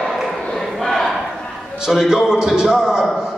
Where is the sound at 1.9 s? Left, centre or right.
Centre.